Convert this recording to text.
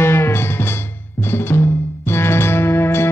(no speech)